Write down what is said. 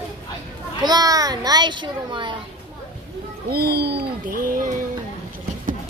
Come on, nice shoot, Maya. Ooh, damn.